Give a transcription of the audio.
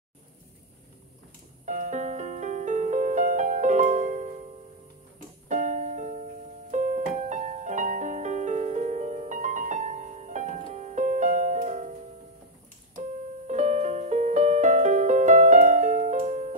(no speech)